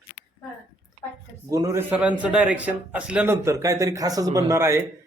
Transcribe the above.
गोनोरे सरांचं डायरेक्शन असल्यानंतर काहीतरी खासच बनणार आहे.